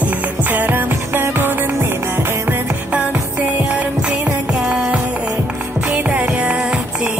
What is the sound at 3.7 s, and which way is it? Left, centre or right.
Music, centre.